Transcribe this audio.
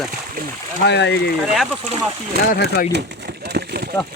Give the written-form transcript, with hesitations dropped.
হ্যাঁ, এই। আরে এত ছোট মাছ। না, থাক, থাক।